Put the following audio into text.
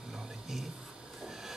No lidí.